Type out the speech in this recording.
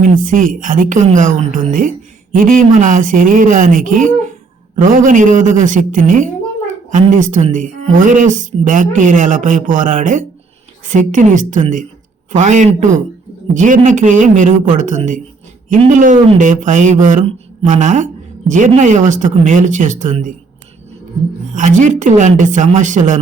C అధికంగా ఉంటుంది. ఇది మన శరీరానికి రోగనిరోధక శక్తిని అందిస్తుంది. వైరస్, బ్యాక్టీరియాలపై పోరాడే శక్తిని ఇస్తుంది. పాయింట్ 2, జీర్ణక్రియ మెరుగుపడుతుంది. ఇందులో ఉండే ఫైబర్ మన జీర్ణ వ్యవస్థకు మేలు చేస్తుంది. అజీర్తి లాంటి సమస్యలను.